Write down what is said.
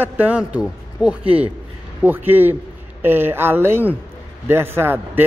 Tanto, por quê? Porque além dessa